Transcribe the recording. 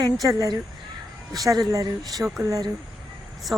ಎಂಚೊಲ್ಲರು? ಹುಷಾರುಲ್ಲರು, ಶೋಕುಲ್ಲರು. So.